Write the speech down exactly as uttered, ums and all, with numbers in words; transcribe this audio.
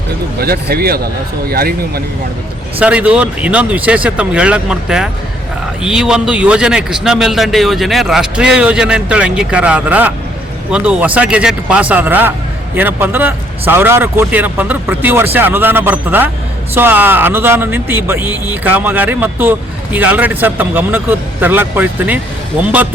ಇದು budget heavy ಅದಲ್ಲ, so ಯಾರಿಗೆ ನೀವು ಮನವಿ ಮಾಡಬೇಕು? ಸರ್, ಇದು ಇನ್ನೊಂದು ವಿಶೇಷ ತಮ್ಗೆ ಹೇಳಕ್ಕೆ ಮರ್ತೆ. ಆ, ಈ ಒಂದು ಯೋಜನೆ, ಕೃಷ್ಣ ಮೇಲ್ದಂಡೆ ಯೋಜನೆ ರಾಷ್ಟ್ರೀಯ ಯೋಜನೆ ಅಂತೇಳಿ ಅಂಗೀಕಾರ ಆದ್ರೆ, ಒಂದು ಹೊಸ ಗೆಜೆಟ್ ಪಾಸ್ ಆದ್ರೆ ಏನಪ್ಪ ಅಂದ್ರೆ ಸಾವಿರಾರು ಕೋಟಿ ಏನಪ್ಪ ಅಂದ್ರೆ ಪ್ರತಿ ವರ್ಷ ಅನುದಾನ ಬರ್ತದ. ಸೊ ಆ ಅನುದಾನ ನಿಂತು ಈ ಬ ಈ ಈ ಕಾಮಗಾರಿ ಮತ್ತು ಈಗ ಆಲ್ರೆಡಿ ಸರ್ ತಮ್ಮ ಗಮನಕ್ಕೂ ತರ್ಲಕ್ಕೆ ಬಯಸ್ತೀನಿ, ಒಂಬತ್ತು.